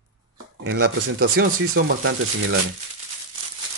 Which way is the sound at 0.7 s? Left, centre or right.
Right.